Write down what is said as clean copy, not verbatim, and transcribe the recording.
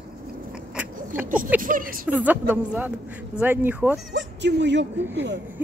Кукла, ты что творишь? Задом, задом. Задний ход. Ой, ты моя кукла.